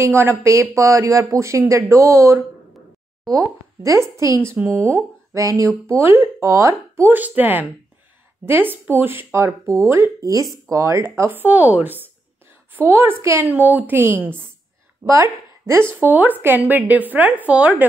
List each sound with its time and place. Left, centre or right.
0.0 s speech: right
0.5 s speech: right
5.9 s speech: right
7.1 s speech: right
15.0 s speech: right
15.9 s speech: right